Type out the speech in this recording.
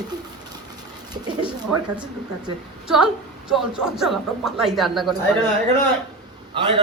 এসে আমার কাছে লুকাচ্ছে। চল চল চল চল, আমরা পালাই রান্না করে। এখানে এখানে।